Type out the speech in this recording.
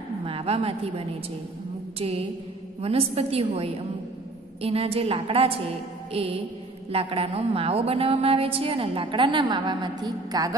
માવામાંથી બને છે. અમુક જે વનસ્પતિ હોય, અમુક એના જે લાકડા છે, એ લાકડાનો માવો બનાવવામાં આવે છે અને લાકડાના માવામાંથી કાગળ.